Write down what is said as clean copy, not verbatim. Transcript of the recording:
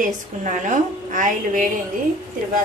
వేసుకున్నాను. ఆయిల్ వేడైంది. తిరువాత.